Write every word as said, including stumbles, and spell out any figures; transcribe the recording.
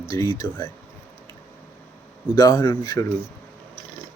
মুদ্রিত হয়। উদাহরণস্বরূপ।